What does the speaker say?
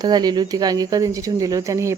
झालेली होती, कारण की कधींची ठेवून दिली होती आणि हे.